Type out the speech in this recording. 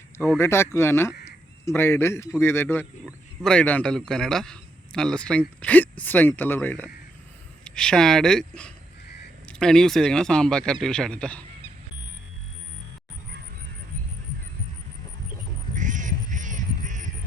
Road ടാക്കുകാന bride പുതിയതായിട്ട് ബ്രൈഡാണ് കേട്ടോ. ലുക്കാനടാ നല്ല സ്ട്രെങ്ത്തുള്ള ബ്രൈഡാണ്. ഷാഡ് ആണ് യൂസ് ചെയ്തേക്കണത്, സാമ്പാ കട്ടിൽ ഷാഡ് കേട്ടോ.